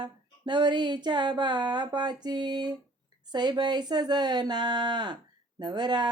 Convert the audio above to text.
नवरीच्या बापाची सैबाई सजना नवरा.